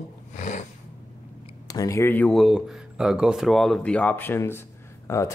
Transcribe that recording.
And here you will go through all of the options to